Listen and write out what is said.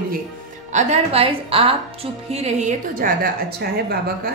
Otherwise आप चुप ही रहिए तो ज़्यादा अच्छा है। बाबा का।